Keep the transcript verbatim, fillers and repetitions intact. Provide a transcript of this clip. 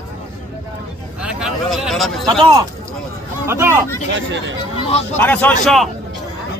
কত কত? সাড়ে ছয়শো।